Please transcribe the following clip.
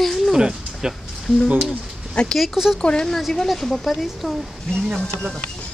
No. Ya. No. Aquí hay cosas coreanas. Llévale a tu papá de esto. Mira, mira, mucha plata.